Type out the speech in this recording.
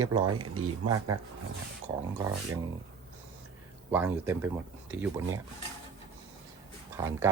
รียบร้อยดีมากนักของก็ยัง วางอยู่เต็มไปหมดที่อยู่บนเนี้ย ผ่านการ